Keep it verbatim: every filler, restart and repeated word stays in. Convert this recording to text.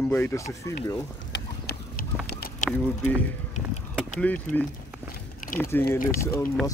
Weight as the female, he would be completely eating in his own muscle.